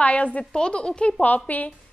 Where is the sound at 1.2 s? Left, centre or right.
Left.